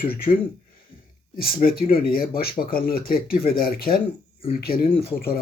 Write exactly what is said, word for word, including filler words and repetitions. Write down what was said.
Atatürk'ün İsmet İnönü'ye Başbakanlığı teklif ederken ülkenin fotoğrafı.